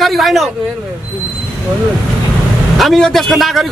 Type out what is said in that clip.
नागरिक होइनौँ, हामी यो देशको नागरिक।